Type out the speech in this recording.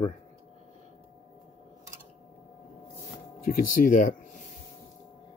If you can see that.